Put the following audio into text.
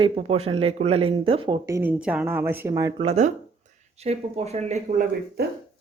Shape പോർഷനിലേക്കുള്ള length 14 ഇഞ്ചാണ് ആവശ്യമായിട്ടുള്ളത്. Shape പോർഷനിലേക്കുള്ള width